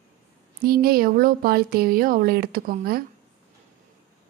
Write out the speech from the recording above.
நீங்கள் எவ்வளோ பால் தேவையோ அவ்வளோ எடுத்துக்கோங்க.